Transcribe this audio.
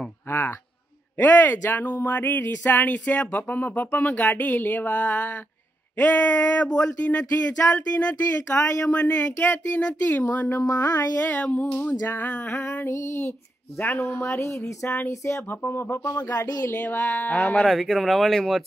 હા, એ જાનુ મારી રીસાણી છે, ભપમ ભપમ ગાડી લેવા. એ બોલતી નથી, ચાલતી નથી, કાંઈ મને કહેતી નથી, મનમાં એ મુંજાણી. જાનુ મારી રીસાણી છે, ભપમ ભપમ ગાડી લેવા. આ અમારા વિક્રમ રાવળની મોજ.